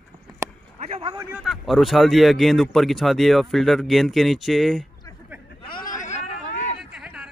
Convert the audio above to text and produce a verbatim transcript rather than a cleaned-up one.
और उछाल दिया गेंद ऊपर की उछाल दिया और फील्डर गेंद के नीचे।